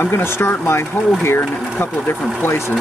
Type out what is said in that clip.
I'm going to start my hole here in a couple of different places.